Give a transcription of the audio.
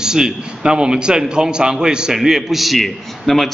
式，那么我们正通常会省略不写。那么。